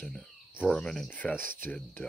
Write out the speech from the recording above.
In a vermin-infested